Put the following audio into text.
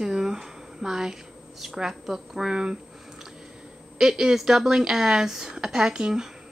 To my scrapbook room. It is doubling as a packing.